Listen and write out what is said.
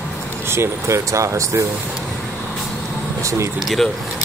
She in the cut tired still. She need to get up.